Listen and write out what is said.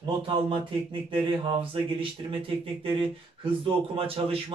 Not alma teknikleri, hafıza geliştirme teknikleri, hızlı okuma çalışma.